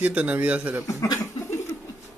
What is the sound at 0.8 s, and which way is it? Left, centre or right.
Speech, left.